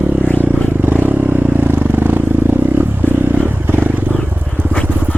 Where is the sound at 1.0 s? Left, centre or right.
Right.